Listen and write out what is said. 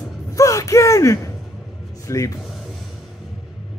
Fucking sleep.